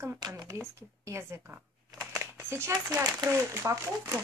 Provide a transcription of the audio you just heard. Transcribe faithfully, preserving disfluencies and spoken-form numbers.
Английских языках. Сейчас я открою упаковку.